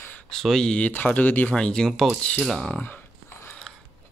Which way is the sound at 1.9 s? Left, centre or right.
Centre.